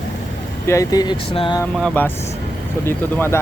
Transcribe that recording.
PITX na mga bus. So dito dumadaan.